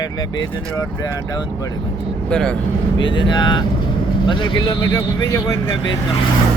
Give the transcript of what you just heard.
એટલે 2 દિન road down પડે. બરાબર. 2 દિન 15 કિલોમીટર ઘૂમી જાય કોઈ ને 2 દિન.